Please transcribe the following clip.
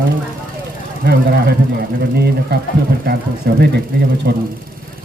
ห้ามอันตรายให้ประมาทในวันนี้นะครับ เพื่อเป็นการส่งเสริมให้เด็กและเยาวชน